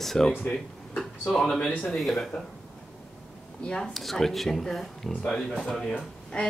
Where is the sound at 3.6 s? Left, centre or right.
Centre.